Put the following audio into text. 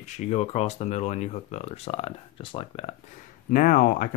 You go across the middle and you hook the other side, just like that. Now I can